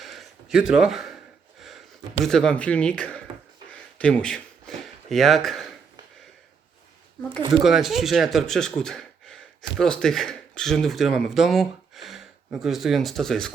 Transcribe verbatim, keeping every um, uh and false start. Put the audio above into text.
Jutro wrzucę Wam filmik Tymuś, jak Mogę wykonać ćwiczenia tor przeszkód z prostych przyrządów, które mamy w domu, wykorzystując to, co jest w